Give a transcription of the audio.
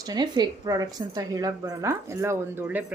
ಅಷ್ಟೇ fake products ಅಂತ ಹೇಳಕ್ಕೆ ಬರೋಲ್ಲ, ಎಲ್ಲ ಒಂದು ಒಳ್ಳೆ.